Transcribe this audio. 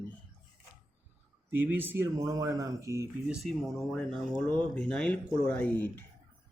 PVC এর মনোমারের নাম কি? পিভিসি মনোমারের নাম হলো ভিনাইল ক্লোরাইড।